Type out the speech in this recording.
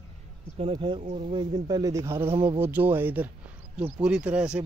कनक है। और वो एक दिन पहले दिखा रहा था मैं, वो जो है इधर जो पूरी तरह से।